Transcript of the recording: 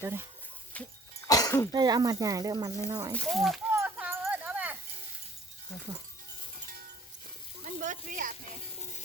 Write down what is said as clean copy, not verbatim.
ตัวนี้ ได้เอามัดใหญ่เด้อมัดน้อย โอ้โหสาวเอิ้นเอาแบบ มันเบิดเวียกนี่